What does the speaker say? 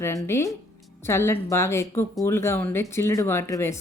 అండి. చల్లటి బాగా ఎక్కువ కూల్గా ఉండే చిల్లుడు వాటర్.